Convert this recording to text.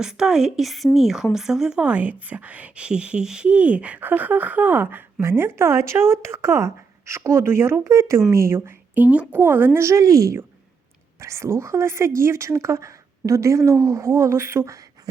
Зростає і сміхом заливається. Хі-хі-хі, ха-ха-ха, мене вдача отака. Шкоду я робити вмію і ніколи не жалію. Прислухалася дівчинка до дивного голосу.